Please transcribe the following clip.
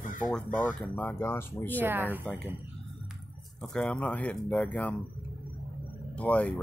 And forth barking, my gosh, we were sitting there thinking, okay, I'm not hitting that gum play.